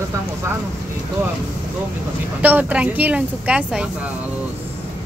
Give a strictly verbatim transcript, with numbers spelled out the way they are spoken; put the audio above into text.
Estamos sanos y toda, todo mi, mi familia Todo tranquilo en su casa. Hasta los